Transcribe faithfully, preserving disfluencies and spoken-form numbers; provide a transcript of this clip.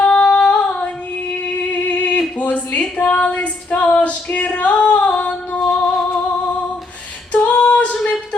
Позлітались пташки рано, тож не.